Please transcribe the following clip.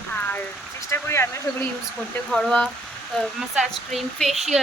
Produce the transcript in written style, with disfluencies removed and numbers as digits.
আর চেষ্টা করি আমিও সেগুলো ইউজ করতে, ঘরোয়া massage cream, facial.